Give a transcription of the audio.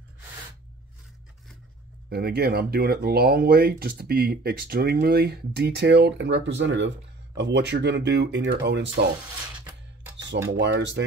And again, I'm doing it the long way just to be extremely detailed and representative of what you're going to do in your own install. So I'm gonna wire this thing.